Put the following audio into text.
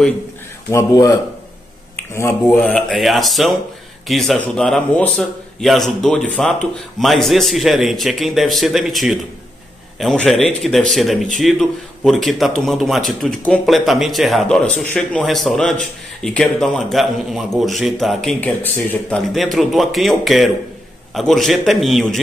Uma boa ação, quis ajudar a moça e ajudou de fato, mas esse gerente é quem deve ser demitido. É um gerente que deve ser demitido porque está tomando uma atitude completamente errada. Olha, se eu chego num restaurante e quero dar uma gorjeta a quem quer que seja que está ali dentro, eu dou a quem eu quero. A gorjeta é minha, o